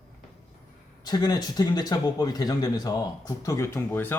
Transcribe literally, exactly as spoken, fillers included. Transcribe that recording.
최근에 주택임대차보호법이 개정되면서 국토교통부에서